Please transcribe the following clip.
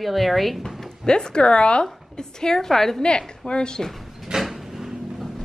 This girl is terrified of Nick. Where is she?